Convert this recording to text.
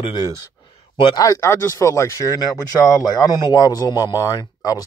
It is. But I just felt like sharing that with y'all. Like, I don't know why it was on my mind. I was